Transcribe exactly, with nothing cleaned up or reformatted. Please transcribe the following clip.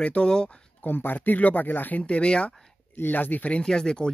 Todo compartirlo para que la gente vea las diferencias de